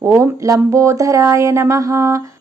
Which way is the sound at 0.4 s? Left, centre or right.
Right.